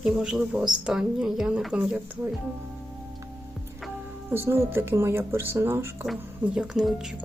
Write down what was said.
І, можливо, остання, я не пам'ятаю. Знову таки моя персонажка, ніяк не очікувала.